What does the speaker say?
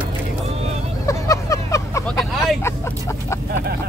Fucking ice.